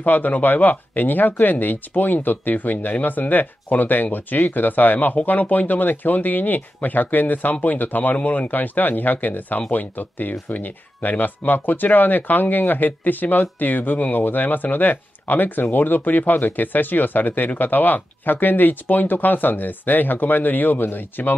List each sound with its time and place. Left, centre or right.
0.0 s speech: left